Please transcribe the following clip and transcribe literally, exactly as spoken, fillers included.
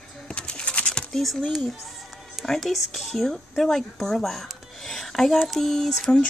These leaves. Aren't these cute? They're like burlap. I got these from